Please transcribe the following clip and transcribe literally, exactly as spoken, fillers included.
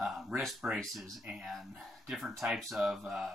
Uh, wrist braces and different types of uh,